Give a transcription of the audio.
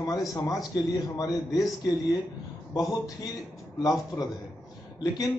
हमारे समाज के लिए, हमारे देश के लिए बहुत ही लाभप्रद है। लेकिन।